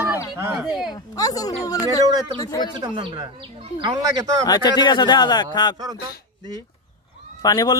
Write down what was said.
হ্যাঁ। এটা উড়াইতাম, করছিতাম না আমরা। খাওন লাগে তো। আচ্ছা ঠিক আছে, দেখা যাক, খাক। সরুন তো দেখি। পানি বললে।